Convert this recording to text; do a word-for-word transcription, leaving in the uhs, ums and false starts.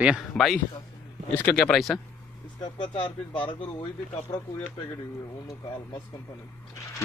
भाई इसका क्या प्राइस है? इसका आपका चार पीस बारह करोड़, वही भी कपड़ा कोरिया पैकेट हुए उन का अलमास कंपनी।